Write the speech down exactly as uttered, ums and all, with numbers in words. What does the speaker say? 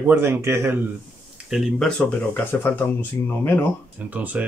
Recuerden que es el, el inverso, pero que hace falta un signo menos. Entonces